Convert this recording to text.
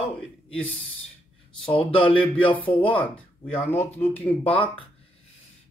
Is Saudi Arabia forward. We are not looking back.